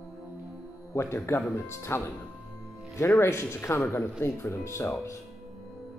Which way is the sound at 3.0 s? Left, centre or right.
Left.